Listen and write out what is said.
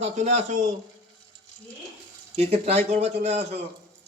চলে আসো, কে কে ট্রাই করবা চলে আসো।